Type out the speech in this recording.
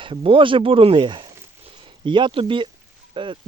Боже борони, я тобі.